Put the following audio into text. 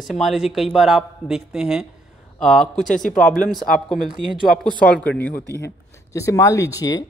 जैसे मान लीजिए कई बार आप देखते हैं कुछ ऐसी प्रॉब्लम्स आपको मिलती हैं जो आपको सॉल्व करनी होती हैं। जैसे मान लीजिए।